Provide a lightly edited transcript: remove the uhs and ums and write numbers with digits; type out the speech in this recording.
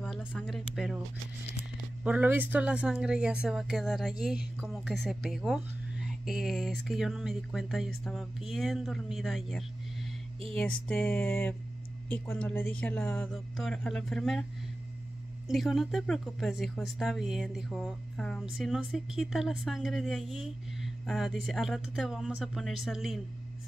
Va la sangre, pero por lo visto la sangre ya se va a quedar allí, como que se pegó. Es que yo no me di cuenta, yo estaba bien dormida ayer. Y cuando le dije a la doctora, a la enfermera, dijo: "No te preocupes", dijo, "está bien", dijo, "si no se quita la sangre de allí", dice, "al rato te vamos a poner saline".